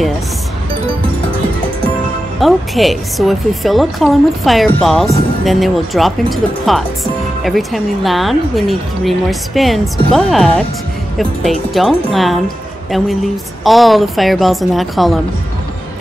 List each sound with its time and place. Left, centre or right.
2.4 s a woman's voice: centre
11.7 s a woman's voice: centre
13.7 s a woman's voice: centre